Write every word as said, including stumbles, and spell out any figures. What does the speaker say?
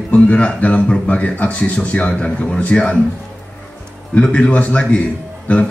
Penggerak dalam berbagai aksi sosial dan kemanusiaan. Lebih luas lagi, dalam